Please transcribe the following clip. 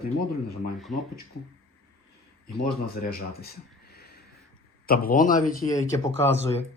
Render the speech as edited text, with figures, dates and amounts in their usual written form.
Модуль, нажимаємо кнопочку, і можна заряджатися. Табло навіть є, яке показує.